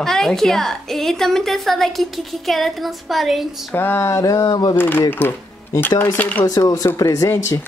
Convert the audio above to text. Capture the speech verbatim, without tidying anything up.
Olha aqui, ó. E também tem essa daqui que, que, que era transparente. Caramba, Bebeco. Então esse aí foi o seu, seu presente?